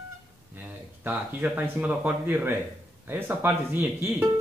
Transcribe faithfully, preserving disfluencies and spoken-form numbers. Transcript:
É, que tá, aqui já tá em cima do acorde de Ré. Aí essa partezinha aqui.